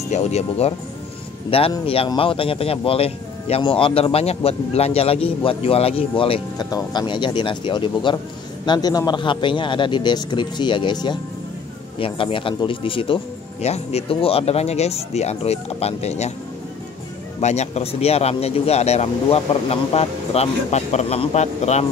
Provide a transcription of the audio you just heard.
Audio Bogor. Dan yang mau tanya-tanya boleh, yang mau order banyak buat belanja lagi, buat jual lagi boleh ke toko kami aja Dinasti Audio Bogor. Nanti nomor HP-nya ada di deskripsi ya guys ya, yang kami akan tulis di situ ya. Ditunggu orderannya guys di Android Avante-nya. Banyak tersedia, RAM-nya juga ada RAM 2/64, RAM 4/64, RAM.